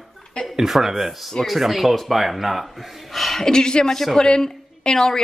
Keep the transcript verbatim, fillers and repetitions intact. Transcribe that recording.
In front of this. Looks like I'm close by, I'm not. And did you see how much so I put in? In all reality?